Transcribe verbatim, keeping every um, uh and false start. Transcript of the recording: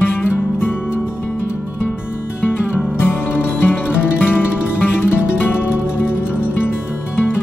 (no speech)